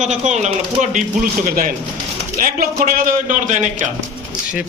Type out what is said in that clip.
কথা কম লাগলো না, পুরো ডিপ ব্লু চোখের দেখেন। 1 লক্ষ টাকা দেবে নর দেন একটা। শেপ।